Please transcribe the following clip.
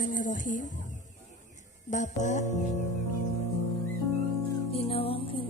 Bismillahirrahmanirrahim. Bapak, dina wangking.